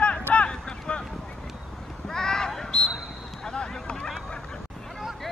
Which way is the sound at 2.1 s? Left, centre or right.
Centre.